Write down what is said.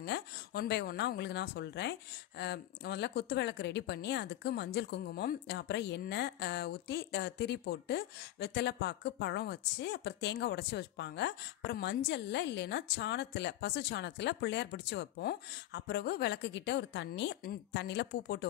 One by ஒன்னாக உங்களுக்கு நான் சொல்கிறேன். முதல்ல குத்து விளக்கு ரெடி பண்ணி அதுக்கு மஞ்சள் குங்குமம், அப்புறம் எண்ணெய் ஊற்றி திரி போட்டு வெத்தலை பாக்கு பழம் வச்சு அப்புறம் தேங்காய் உடச்சி வைப்பாங்க. அப்புறம் மஞ்சளில் இல்லைன்னா சாணத்தில், பசு சாணத்தில் பிள்ளையார் பிடிச்சி வைப்போம். அப்புறம் விளக்குக்கிட்ட ஒரு தண்ணியில் பூ போட்டு.